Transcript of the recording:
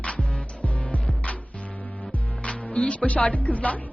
İyi iş başardık kızlar.